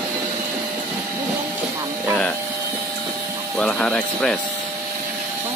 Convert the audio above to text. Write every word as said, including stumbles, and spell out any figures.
Ya, Walahar Express.